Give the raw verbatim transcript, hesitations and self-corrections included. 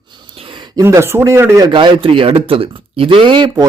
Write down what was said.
இந்த சூரியனுடைய காயத்ரியை அடுத்தது இதே போல.